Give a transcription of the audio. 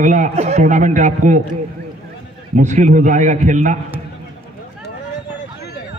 अगला टूर्नामेंट आपको मुश्किल हो जाएगा खेलना।